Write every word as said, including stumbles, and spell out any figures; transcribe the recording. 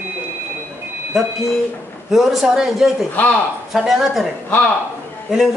Dadkii hoori saare enjeytay. Haa. Fadheeda tare. Haa. Ilin.